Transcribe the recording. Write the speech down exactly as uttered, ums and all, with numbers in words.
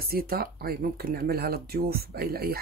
بسيطة، هاي ممكن نعملها للضيوف بأي لأي.